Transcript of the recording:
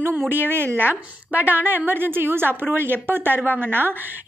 இன்னும் முடியவே இல்லை. பட் ஆனால் emergency use approval எப்போ தருவாங்கன்னா,